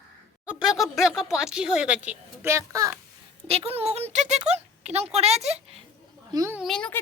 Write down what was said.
বেঁকা বেঁকা পাচি হয়ে গেছে, বেঁকা। দেখুন মুখটা দেখুন কিরম করে আছে। মিনুকে।